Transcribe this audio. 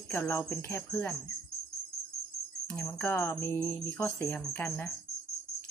กับเราเป็นแค่เพื่อน เนี่ยมันก็มีข้อเสียเหมือนกันนะ